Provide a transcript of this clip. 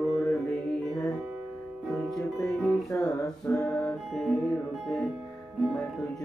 दी है, तुझ पे ही सांस आके रुके, मैं तुझ।